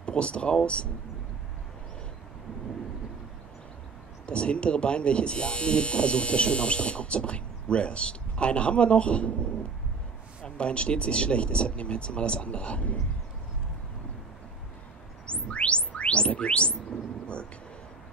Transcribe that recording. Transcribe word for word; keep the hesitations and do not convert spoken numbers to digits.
Brust raus. Das hintere Bein, welches ihr anhebt, versucht ihr schön auf Streckung zu bringen. Rest. Eine haben wir noch. Ein Bein steht sich schlecht, deshalb nehmen wir jetzt nochmal das andere. Weiter geht's. Work.